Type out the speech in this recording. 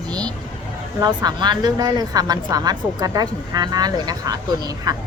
นี้ เราสามารถเลือกได้เลยค่ะ มันสามารถโฟกัสได้ถึง 5 หน้าเลยนะคะ ตัวนี้ค่ะ